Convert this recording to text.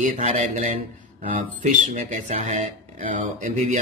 ये thyroid gland fish में कैसा है, एम्फीबिया।